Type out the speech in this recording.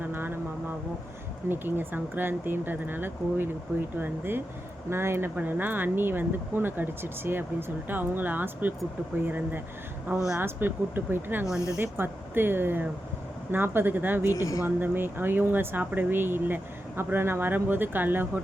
நானும் மாமாவும் இன்றைக்கி இங்கே சங்கராந்தின்றதுனால கோவிலுக்கு போயிட்டு வந்து நான் என்ன பண்ணேன்னா, அண்ணி வந்து பூனை கடிச்சிடுச்சு அப்படின்னு சொல்லிட்டு அவங்கள ஹாஸ்பிட்டலுக்கு கூப்பிட்டு போயிருந்தேன். அவங்கள ஹாஸ்பிட்டலுக்கு கூப்பிட்டு போயிட்டு நாங்கள் வந்ததே 10:40க்கு தான் வீட்டுக்கு வந்தோமே. இவங்க சாப்பிடவே இல்லை. அப்புறம் நான் வரும்போது காலைல.